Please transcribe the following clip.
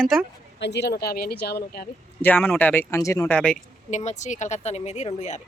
ఎంత? అంజీరా 150 అండి, జామ 150. జామ 150, అంజీర్ 150. నిమ్మచ్చి కలకత్తా నిమ్మది 250.